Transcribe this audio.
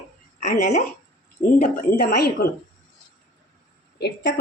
அதனால் இந்த மாதிரி இருக்கணும். எடுத்தால்.